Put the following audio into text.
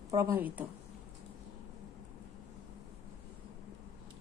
প্রভাবিত।